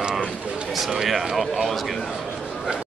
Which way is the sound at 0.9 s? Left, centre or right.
Centre.